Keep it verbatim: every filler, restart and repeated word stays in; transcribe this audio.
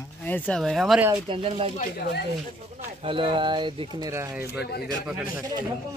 ऐसा भाई, हमारे यहाँ चंदन भाई की बोलते हैं। हेलो भाई, दिख नहीं रहा है, बट इधर पकड़ सकते हैं।